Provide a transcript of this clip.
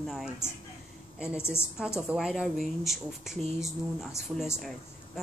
And it is part of a wider range of clays known as Fuller's earth.